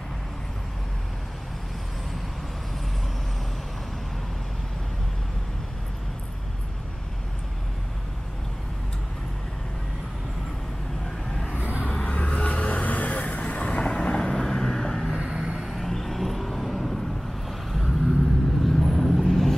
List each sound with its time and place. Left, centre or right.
11.6 s vehicle: right
11.9 s vehicle: left
14.1 s vehicle: centre
15.1 s vehicle: right
15.7 s vehicle: centre